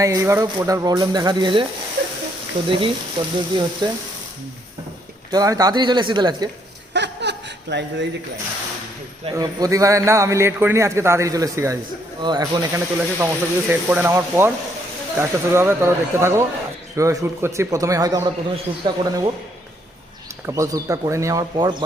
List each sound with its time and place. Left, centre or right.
0.0 s a man's voice: centre
2.6 s speech: right
5.3 s a man's voice: centre
6.9 s chuckle: right
9.3 s a man's voice: centre
20.5 s a man's voice: centre